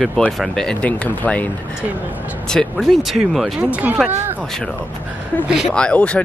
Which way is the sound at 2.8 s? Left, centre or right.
Centre.